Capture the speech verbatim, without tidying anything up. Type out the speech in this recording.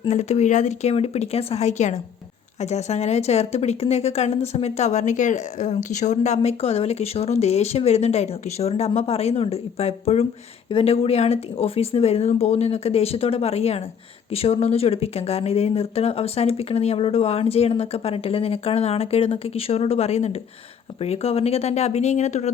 നിലത്ത് വീഴാതിരിക്കാൻ വേണ്ടി പിടിക്കാൻ സഹായിക്കുകയാണ്. അജാസ് അങ്ങനെ ചേർത്ത് പിടിക്കുന്നതൊക്കെ കാണുന്ന സമയത്ത് അവർണിക കിഷോറിന്റെ അമ്മയ്ക്കും അതുപോലെ കിഷോറും ദേഷ്യം വരുന്നുണ്ടായിരുന്നു. കിഷോറിന്റെ അമ്മ പറയുന്നുണ്ട്, ഇപ്പം എപ്പോഴും ഇവന്റെ കൂടെയാണ് ഓഫീസിൽ നിന്ന് വരുന്നതും പോകുന്നതെന്നൊക്കെ ദേഷ്യത്തോടെ പറയുകയാണ്. കിഷോറിനൊന്ന് ചൊടിപ്പിക്കാം, കാരണം ഇതിനെ നിർത്തണം, അവസാനിപ്പിക്കണം, നീ അവളോട് വാൺ ചെയ്യണം എന്നൊക്കെ പറഞ്ഞിട്ടില്ലേ, നിനക്കാണ് നാണക്കേടെന്നൊക്കെ കിഷോറിനോട് പറയുന്നുണ്ട്. അപ്പോഴേക്കും അവർണിക തന്റെ അഭിനയം ഇങ്ങനെ തുടർന്നു.